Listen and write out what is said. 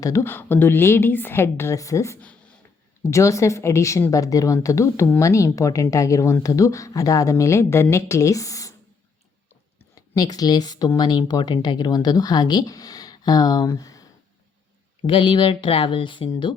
ಒಂದು ladies head dresses, Joseph Addison ಬರೆದಿರುವಂಥದ್ದು, ತುಂಬಾ important ಆಗಿರುವಂಥದ್ದು. ಅದಾದ ಮೇಲೆ the necklace ತುಂಬಾ ಇಂಪಾರ್ಟೆಂಟ್ ಆಗಿರುವಂಥದ್ದು. ಹಾಗೆ ಗಲಿವರ್ ಟ್ರಾವೆಲ್ಸಿಂದು.